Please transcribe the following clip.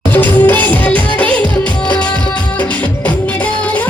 తుమ్మెదలాడేనమ్మా, తుమ్మెదాలో.